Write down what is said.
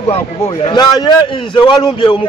Naye nze walumbye.